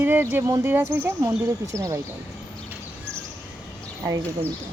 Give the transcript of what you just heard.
যে মন্দির আছে, ওই যে মন্দিরের পিছনে বাড়িটা। আর এই যে গলিটা।